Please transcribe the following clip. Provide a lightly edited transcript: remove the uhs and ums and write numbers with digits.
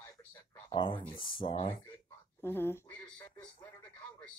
Arkansas. Mm-hmm.